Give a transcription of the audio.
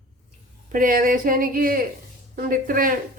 അപ്പോൾ ഏകദേശം എനിക്ക് ഇത്ര.